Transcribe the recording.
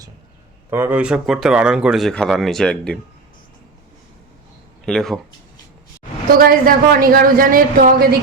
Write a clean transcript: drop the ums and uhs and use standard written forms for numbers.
তোমাকে ওইসব করতে বারণ করেছি খাতার নিচে একদিন। লেখো। তো গাইজ দেখো, অনিকা রুজানের টক এদিকে।